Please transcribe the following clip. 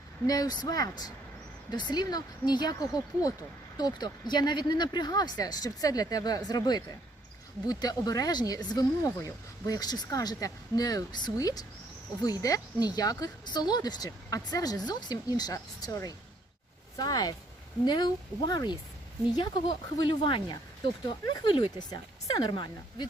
No sweat. Дослівно ніякого поту. Тобто я навіть не напрягався, щоб це для тебе зробити. Будьте обережні з вимовою, бо якщо скажете no sweet, вийде ніяких солодощів, а це вже зовсім інша story. Five. No worries. Ніякого хвилювання. Тобто не хвилюйтеся, все нормально. Від